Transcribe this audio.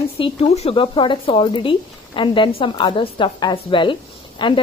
See two sugar products already and then some other stuff as well. And